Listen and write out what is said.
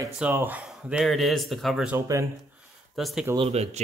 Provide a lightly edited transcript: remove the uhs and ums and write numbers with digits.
So there it is, the cover's open. It does take a little bit of